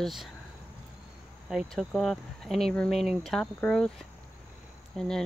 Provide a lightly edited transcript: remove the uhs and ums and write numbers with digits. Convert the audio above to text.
I took off any remaining top growth and then